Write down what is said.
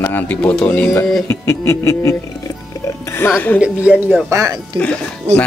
Nangan dipoto nih, Mbak. Mak aku ndek biyen ya, Pak. Nah.